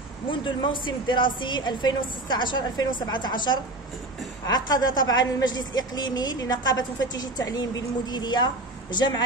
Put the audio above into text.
منذ الموسم الدراسي 2016-2017 عقد طبعا المجلس الإقليمي لنقابة مفتشي التعليم بالمديرية جمعا.